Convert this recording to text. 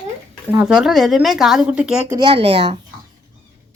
நான் சொல்கிறது எதுவுமே காது கொடுத்து கேட்குறியா இல்லையா?